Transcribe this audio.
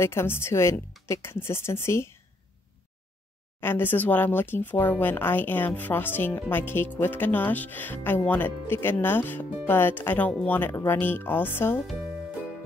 It comes to a thick consistency. And this is what I'm looking for when I am frosting my cake with ganache. I want it thick enough, but I don't want it runny also.